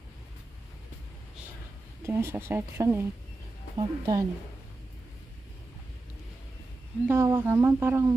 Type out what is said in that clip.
Ito yung sa section eh. Hagdan. Ang lawak naman, parang.